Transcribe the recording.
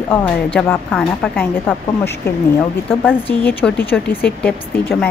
और जब आप खाना पकाएंगे तो आपको मुश्किल नहीं होगी। तो बस जी ये छोटी छोटी सी टिप्स थी जो मैंने।